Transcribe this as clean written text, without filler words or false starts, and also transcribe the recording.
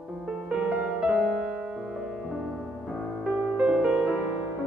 (no speech)